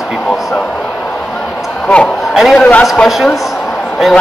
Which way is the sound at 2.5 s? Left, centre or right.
Centre.